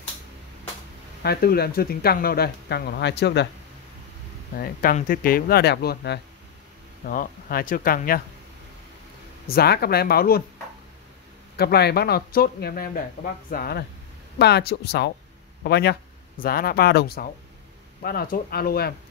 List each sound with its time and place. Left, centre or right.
1.2 s speech: left
4.6 s speech: left
9.5 s speech: left
11.5 s speech: left